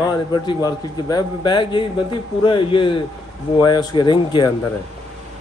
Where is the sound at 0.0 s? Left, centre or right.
Centre.